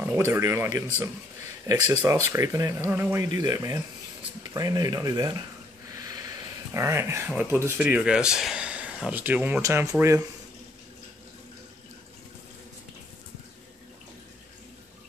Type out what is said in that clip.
I don't know what they were doing, like getting some excess off, scraping it. I don't know why you do that, man. It's brand new. Don't do that. All right, I'll upload this video, guys. I'll just do it one more time for you.